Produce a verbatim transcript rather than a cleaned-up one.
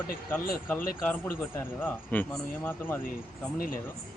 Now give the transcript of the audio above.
అంటే కళ్ళు కళ్ళే కారంపొడి కొట్టినారు కదా, మనం ఏమాత్రం అది గమనిలేదు.